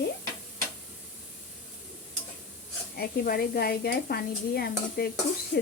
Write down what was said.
একেবারে গায়ে গায়ে পানি দিয়ে আমি এটা একটু।